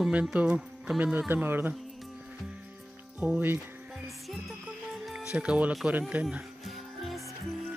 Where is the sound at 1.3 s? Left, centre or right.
Right.